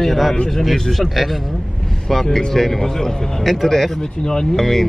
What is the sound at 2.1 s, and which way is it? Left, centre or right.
Speech, centre.